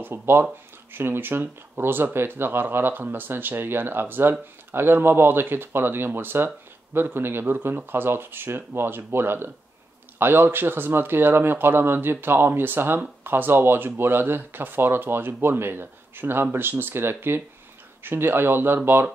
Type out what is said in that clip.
Bor. Shuning uchun ro'za paytida g'arg'ara qilmasdan chaygani afzal. Agar mabodo ketib qoladigan bo'lsa, bir kuniga bir kun qazo tutishi vojib bo'ladi. Ayol kishi xizmatga yaramay qolaman deb taom yesa ham qazo vojib bo'ladi, kafforat vojib bo'lmaydi. Shuni ham bilishimiz kerakki, shunday ayollar bor.